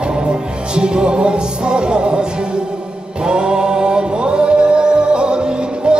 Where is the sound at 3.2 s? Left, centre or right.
Right.